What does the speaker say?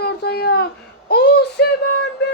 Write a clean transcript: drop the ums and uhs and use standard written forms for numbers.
Ortaya. Osimhen.